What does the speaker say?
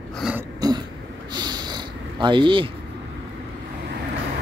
Aí.